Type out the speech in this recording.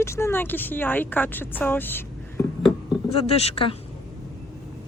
Liczne na jakieś jajka czy coś. Za dyszkę.